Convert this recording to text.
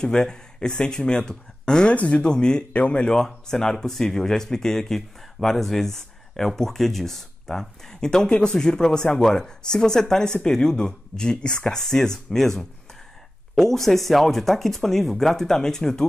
Tiver esse sentimento antes de dormir, é o melhor cenário possível. Eu já expliquei aqui várias vezes o porquê disso, tá? Então o que eu sugiro para você agora? Se você está nesse período de escassez mesmo, ouça esse áudio, está aqui disponível gratuitamente no YouTube.